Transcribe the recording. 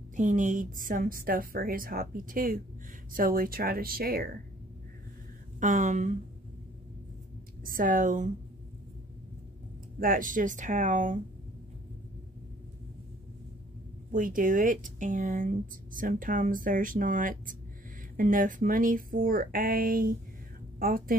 He needs some stuff for his hobby too. So we try to share. So that's just how we do it, and sometimes there's not enough money for a authentic.